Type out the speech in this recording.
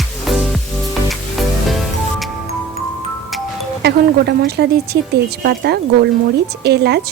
এখন গোটা মশলা দিচ্ছি তেজপাতা, গোলমরিচ, এলাচ,